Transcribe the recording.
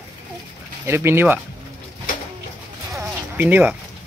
এইটো পিন্ধিবা, পিন্ধিবা।